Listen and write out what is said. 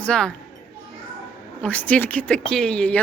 Ось тільки таке є. Я